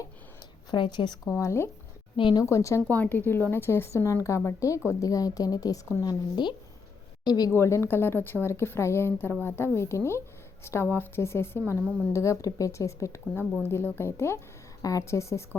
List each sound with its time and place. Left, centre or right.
0.7 s a woman's voice: left
1.3 s a woman's voice: left
2.9 s a woman's voice: left
4.9 s a woman's voice: left
7.5 s a woman's voice: left
9.7 s a woman's voice: left
12.1 s a woman's voice: left
13.6 s a woman's voice: left
14.8 s a woman's voice: left